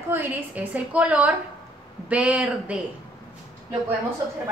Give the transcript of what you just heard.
Arco iris es el color verde. Lo podemos observar.